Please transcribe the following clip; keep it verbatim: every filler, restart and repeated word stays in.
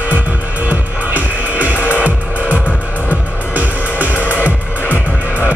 (no speech)